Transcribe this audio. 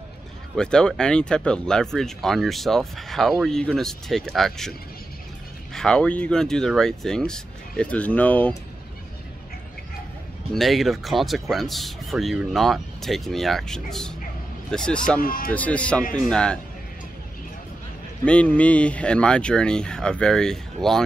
Without any type of leverage on yourself, how are you going to take action? How are you going to do the right things if there's no negative consequence for you not taking the actions? This is something that made me and my journey a very long